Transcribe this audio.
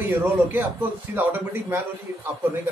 ये रोल होके आपको सीधा ऑटोमेटिक मैनुअली आपको नहीं।